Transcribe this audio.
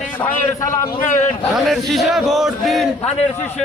ভাইয়ের সালাম নেন। ধানের শীষে ভোট দিন। ধানের শীষে।